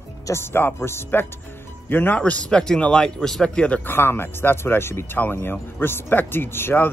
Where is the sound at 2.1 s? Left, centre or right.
Centre.